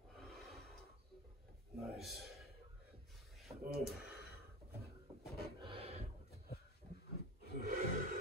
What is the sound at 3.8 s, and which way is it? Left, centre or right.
Gasp, centre.